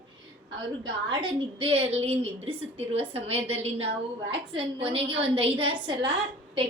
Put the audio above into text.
ಅವರು ಗಾಢ ನಿದ್ದೆಯಲ್ಲಿ ನಿದ್ರಿಸುತ್ತಿರುವ ಸಮಯದಲ್ಲಿ ನಾವು ವ್ಯಾಕ್ಸನ್ ಕೊನೆಗೆ ಒಂದು ಐದಾರು ಸಲ.